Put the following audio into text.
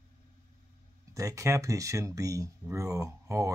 That cap hit shouldn't be real hard.